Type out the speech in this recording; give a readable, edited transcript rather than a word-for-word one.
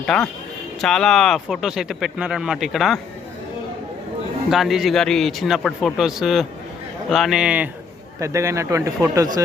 చాలా ఫొటోస్ అయితే పెట్టినారనమాట ఇక్కడ. గాంధీజీ గారి చిన్నప్పటి ఫొటోస్, అలానే పెద్దగా అయినటువంటి ఫొటోస్.